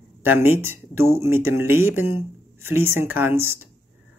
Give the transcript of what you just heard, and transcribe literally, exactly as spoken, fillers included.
Damit du mit dem Leben fließen kannst.